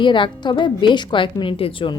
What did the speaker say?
রাখতে হবে বেশ কয়েক মিনিটের জন্য।